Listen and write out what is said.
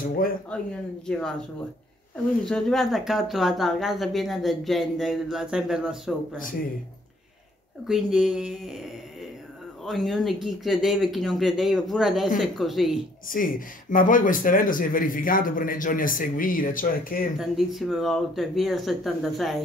Sua. Ognuno diceva la sua. E quindi sono arrivata a casa, ho trovato la casa piena di gente, sempre là sopra. Sì. Quindi ognuno, chi credeva e chi non credeva, pure adesso è così. Sì, ma poi questo evento si è verificato pure nei giorni a seguire, cioè che... Tantissime volte, fino al 76.